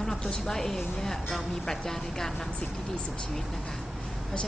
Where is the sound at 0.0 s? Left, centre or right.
Centre.